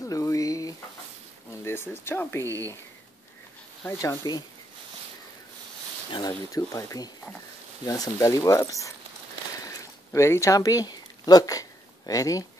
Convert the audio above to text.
Louie. And this is Chompy. Hi, Chompy. I love you too, Pipey. You want some belly rubs? Ready, Chompy? Look. Ready?